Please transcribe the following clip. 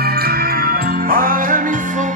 Para mim sou.